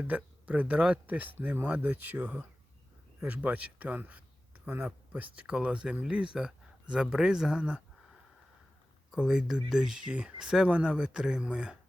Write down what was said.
Придратись нема до чого. Ви ж бачите, вона коло землі забризгана, коли йдуть дощі. Все вона витримує.